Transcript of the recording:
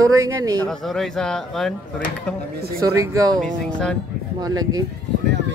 Suroy nga ni. Nakasuroy sa kan, Surigao. Surigao. Amazing Sun. Mao lagi.